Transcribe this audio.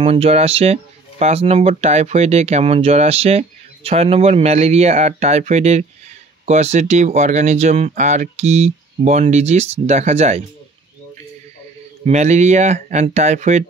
জ্বর আসে? 5 নম্বর, টাইফয়েডে কেমন জ্বর আসে? 6 নম্বর, ম্যালেরিয়া আর টাইফয়েডের কজেটিভ অর্গানিজম আর কি বর্ন ডিজিজ দেখা যায়? Malaria and typhoid.